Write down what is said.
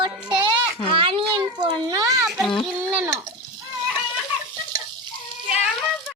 போட்டு ஆனியன் போடணும், அப்புறம் கிண்டணும்.